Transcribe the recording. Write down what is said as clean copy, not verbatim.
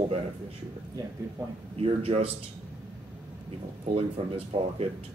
Beneficiary. Yeah, good point. You're just, pulling from his pocket.